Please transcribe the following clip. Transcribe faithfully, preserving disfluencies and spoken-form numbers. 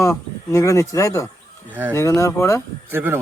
নিগড়ে নিচ্ছি, তাই তো? হ্যাঁ। নিগড়ে নেওয়ার পরে চেপে নেবো।